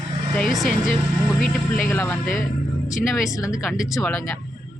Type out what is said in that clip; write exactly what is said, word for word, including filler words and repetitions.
தயவு செஞ்சு உங்கள் வீட்டு பிள்ளைகளை வந்து சின்ன வயசுலேருந்து கண்டித்து வளங்க.